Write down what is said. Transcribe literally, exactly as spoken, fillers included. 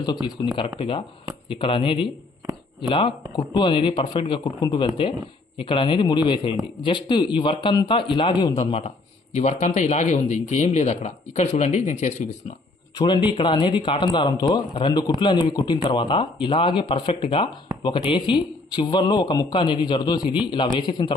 తో తీసుకుని కరెక్ట్గా ఇక్కడ అనేది ఇలా కుట్టు అనేది పర్ఫెక్ట్గా కుట్టుకుంటూ వెళ్తే ఇక్కడ అనేది ముడి వేసేయండి. జస్ట్ ఈ వర్క్ అంతా ఇలాగే ఉందన్నమాట. ఈ వర్క్ అంతా ఇలాగే ఉంది, ఇంకేం లేదు అక్కడ. ఇక్కడ చూడండి, నేను చేసి చూపిస్తున్నా. చూడండి, ఇక్కడ అనేది కాటన్ దారంతో రెండు కుట్లు అనేవి కుట్టిన తర్వాత ఇలాగే పర్ఫెక్ట్గా ఒకటేసి చివర్లో ఒక ముక్క అనేది జర్దోసిది ఇలా వేసేసిన తర్వాత.